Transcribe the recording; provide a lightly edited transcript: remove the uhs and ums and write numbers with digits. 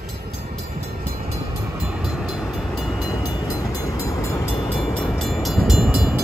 (no speech)